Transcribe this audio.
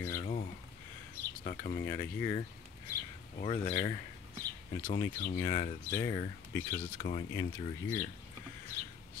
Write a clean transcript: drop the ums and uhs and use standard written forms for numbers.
Here at all. It's not coming out of here or there, and it's only coming out of there because it's going in through here.